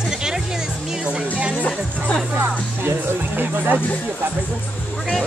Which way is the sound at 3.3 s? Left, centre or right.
Right.